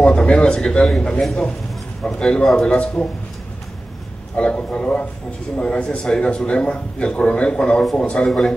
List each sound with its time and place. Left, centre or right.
0.0 s a man's voice: left
4.4 s a man's voice: left
8.3 s a man's voice: centre